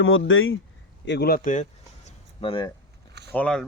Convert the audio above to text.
মধ্যেই এগুলাতে মানে ফল আসবে।